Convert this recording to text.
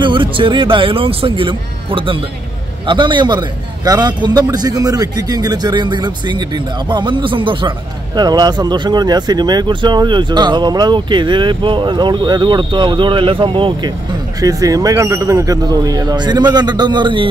ഒരു ചെറിയ ഡയലോഗ്സ് എങ്കിലും കൊടുത്തിട്ടുണ്ട്. അതാണ് ഞാൻ പറഞ്ഞത്. കാരണം ആ കുന്തം പിടിച്ചിരിക്കുന്ന ഒരു വ്യക്തിക്കെങ്കിലും ചെറിയ എന്തെങ്കിലും സീൻ കിട്ടിയിട്ടുണ്ട്. അപ്പൊ അവനൊരു സന്തോഷമാണ്. നമ്മൾ ആ സന്തോഷം കൊണ്ട് ഞാൻ സിനിമയെ കുറിച്ചാണ് ചോദിച്ചത്. അപ്പൊ നമ്മളത് ഓക്കെ, ഇതിലിപ്പോ നമ്മൾ അത് കൊടുത്തു, അത് കൊടുത്തു, എല്ലാ സംഭവം ഓക്കെ. പക്ഷേ ഈ സിനിമ കണ്ടിട്ട് നിങ്ങൾക്ക് എന്ത് തോന്നി എന്നാണ്? സിനിമ കണ്ടിട്ടെന്ന് പറഞ്ഞു.